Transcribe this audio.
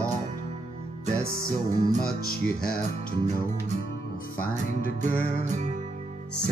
There's so much you have to know. Find a girl.